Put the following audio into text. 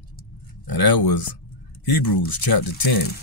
Now that was Hebrews chapter 10.